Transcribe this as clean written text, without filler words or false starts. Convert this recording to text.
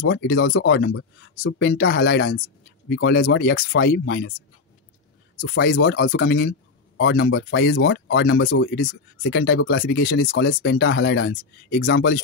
What? It is also odd number. So pentahalide ions we call as what? X5 minus. So 5 is what? Also coming in odd number. 5 is what? Odd number. So it is second type of classification is called as pentahalide ions. Example is